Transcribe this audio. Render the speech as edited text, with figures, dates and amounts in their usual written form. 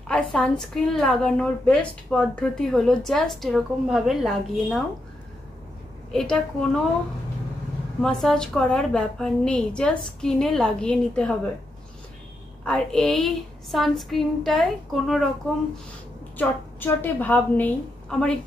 আর sunscreen লাগানোর best পদ্ধতি হলো জাস্ট এরকমভাবে লাগিয়ে নাও। এটা কোনো মাসাজ করার ব্যাপার নেই, জাস্ট স্কিনে লাগিয়ে নিতে হবে। আর এই সানস্ক্রিনটায় কোনো রকম চটচটে ভাব নেই। আমার।